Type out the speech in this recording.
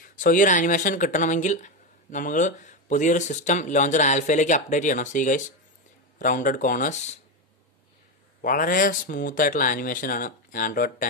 So ഈ ഒരു animation കിട്ടണമെങ്കിൽ നമ്മൾ പുതിയൊരു സിസ്റ്റം ലോഞ്ചർ ആൽഫയിലേക്ക് അപ്ഡേറ്റ് ചെയ്യണം. See guys, rounded corners, വളരെ സ്മൂത്ത് ആയിട്ടുള്ള ആനിമേഷനാണ് ആൻഡ്രോയിഡ് 10.